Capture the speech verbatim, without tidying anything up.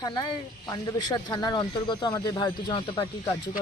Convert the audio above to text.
থানায়, পাণ্ডবেশ্বর থানার অন্তর্গত আমাদের ভারতীয় জনতা পার্টির কার্যকর।